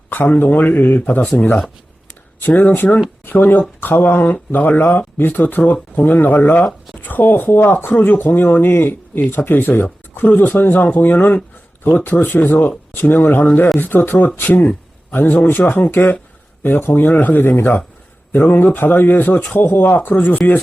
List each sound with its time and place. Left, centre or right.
0.1 s speech: left
2.4 s speech: left
9.8 s speech: left